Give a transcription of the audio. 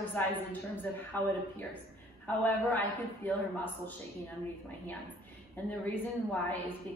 Exercise in terms of how it appears. However, I could feel her muscles shaking underneath my hands. And the reason why is because